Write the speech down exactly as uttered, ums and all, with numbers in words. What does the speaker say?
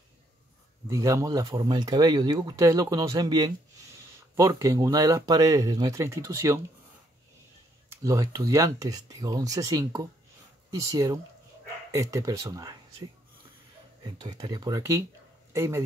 Digamos la forma del cabello. Digo que ustedes lo conocen bien porque en una de las paredes de nuestra institución, los estudiantes de once cinco hicieron este personaje, ¿sí? Entonces estaría por aquí. E inmediatamente.